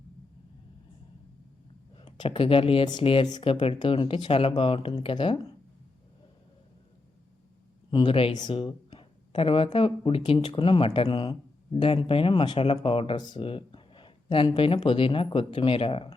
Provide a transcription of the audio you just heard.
చక్కగా లేయర్స్ లేయర్స్గా పెడుతూ ఉంటే చాలా బాగుంటుంది కదా. ముందు రైసు, తర్వాత ఉడికించుకున్న మటను, దానిపైన మసాలా పౌడర్స్, దానిపైన పుదీనా, కొత్తిమీర.